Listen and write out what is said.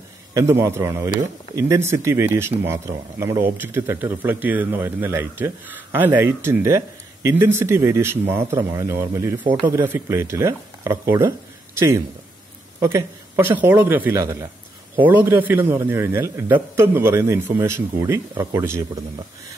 എന്ത് മാത്രമാണ്? ഒരു ഇന്റൻസിറ്റി വേരിയേഷൻ മാത്രമാണ്. നമ്മുടെ ഓബ്ജക്റ്റ് തട്ടി റിഫ്ലക്ട് ചെയ്തെന്ന് വരുന്ന ലൈറ്റ്, ആ ലൈറ്റിന്റെ ഇന്റൻസിറ്റി വേരിയേഷൻ മാത്രമാണ് നോർമലി ഒരു ഫോട്ടോഗ്രാഫിക് പ്ലേറ്റിൽ റെക്കോർഡ് ചെയ്യുന്നത്. ഓക്കെ, പക്ഷെ ഹോളോഗ്രാഫിയിൽ അതല്ല. ഹോളോഗ്രാഫിയിൽ എന്ന് പറഞ്ഞു കഴിഞ്ഞാൽ ഡെപ്ത് എന്ന് പറയുന്ന ഇൻഫർമേഷൻ കൂടി റെക്കോർഡ് ചെയ്യപ്പെടുന്നുണ്ട്.